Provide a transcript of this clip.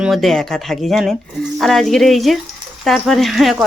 মধ্যে একা থাকি জানেন। আর আজকের এই যে তারপরে।